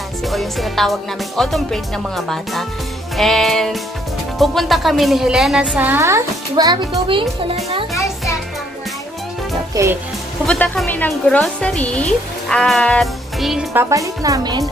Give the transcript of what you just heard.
O yung sinatawag namin autumn break ng mga bata. And pupunta kami ni Helena sa... Where are we going, Helena? Okay. Pupunta kami ng grocery at ibabalik namin.